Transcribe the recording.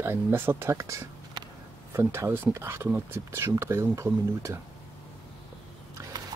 Einen Messertakt von 1870 Umdrehungen pro Minute.